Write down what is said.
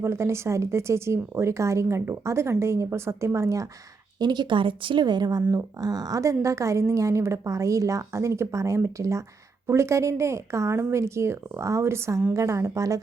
അതുപോലെ തന്നെ സരിത ചേച്ചിയും ഒരു കാര്യം കണ്ടു. അത് കണ്ടു കഴിഞ്ഞപ്പോൾ സത്യം പറഞ്ഞാൽ എനിക്ക് കരച്ചിൽ വരെ വന്നു. അതെന്താ കാര്യമെന്ന് ഞാനിവിടെ പറയില്ല, അതെനിക്ക് പറയാൻ പറ്റില്ല. പുള്ളിക്കാരീന്റെ കാണുമ്പോൾ എനിക്ക് ആ ഒരു സങ്കടമാണ് പല.